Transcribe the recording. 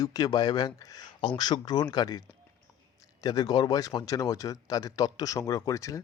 UK বায়োব্যাংক অংশগ্রহণকারী যাদের গড় বয়স 55 বছর, তাদের তথ্য সংগ্রহ করেছিলেন।